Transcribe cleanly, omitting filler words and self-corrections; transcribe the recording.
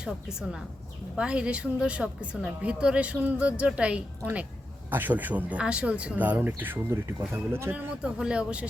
সবকিছু না, বাহিরে সুন্দর সবকিছু না, ভিতরে সৌন্দর্যটাই অনেক আসল সুন্দর। আসল সুন্দর। দারুণ একটি সুন্দর একটি কথা বলেছেন। মনের মতো হলে অবশ্যই।